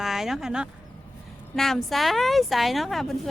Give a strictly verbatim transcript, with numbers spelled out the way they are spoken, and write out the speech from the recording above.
ายเนาะค่ะเนาะ น้ำใสใสเนาะค่ะเพื่อนๆ